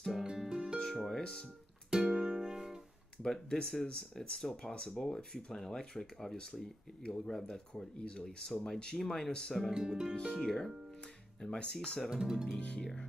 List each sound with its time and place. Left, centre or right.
0.1 s music: centre
0.7 s music: centre
1.9 s music: centre
3.2 s speech: centre
4.7 s speech: left
5.0 s speech: centre
9.8 s speech: centre
10.3 s speech: centre
12.1 s speech: centre
12.5 s speech: left